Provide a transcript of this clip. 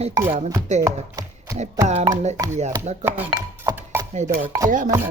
ให้ถั่วมันแตก ให้ปลามันละเอียด แล้วก็ให้ดอกแคมัน